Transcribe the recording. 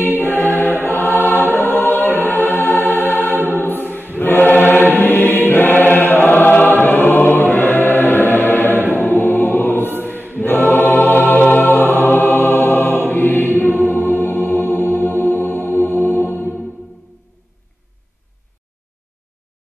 Venite adoremus.